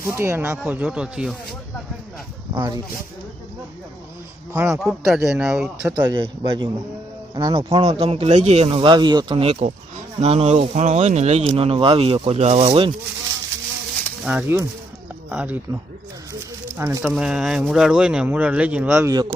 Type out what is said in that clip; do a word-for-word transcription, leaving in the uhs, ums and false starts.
ફૂટી અને આખો જોટો થયો. આ રીતે ફાણા ફૂટતા જાય ને આવી થતા જાય બાજુમાં. અને આનો ફણો તમે લઈ જઈએ અને વાવી તો ને એકો નાનો એવો ફણો હોય ને લઈ જઈને એનો વાવી શકો. જો આવા હોય ને, આ રહ્યું ને આ રીતનો, આને તમે અહીં મુરાડ હોય ને મુરાડ લઈ જઈને વાવી શકો.